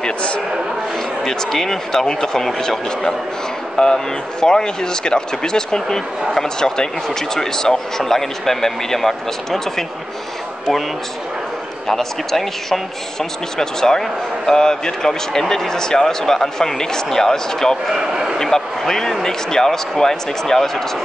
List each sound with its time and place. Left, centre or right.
0.0 s a sound: left
1.2 s speech: centre
11.9 s speech: centre
17.9 s a man's voice: centre
18.4 s speech: centre